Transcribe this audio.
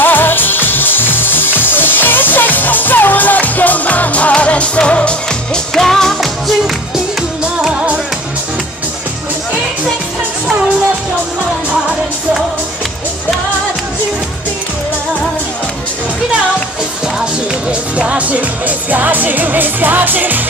When it takes control of your mind, heart, and soul, it's got to be love. When it takes control of your mind, heart, and soul, it's got to be love. You know, it's got to, it's got to, it's got to, it's got to.